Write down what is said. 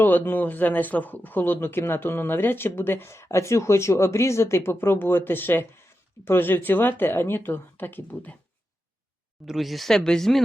Одну занесла в холодну кімнату, воно навряд чи буде. А цю хочу обрізати і попробувати ще проживцювати, а ні, то так і буде. Друзі, все без змін.